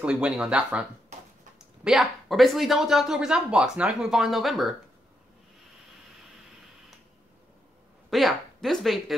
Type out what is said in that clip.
Winning on that front. But yeah, we're basically done with the October Zamplebox. Now we can move on to November. But yeah, this vape